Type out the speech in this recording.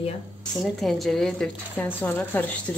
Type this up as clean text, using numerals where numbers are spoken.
Şimdi tencereye döktükten sonra karıştırıyorum.